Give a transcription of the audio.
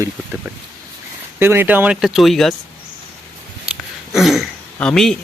তৈরি করতে পারি। দেখুন, এটা আমার একটা চই গাছ। আমি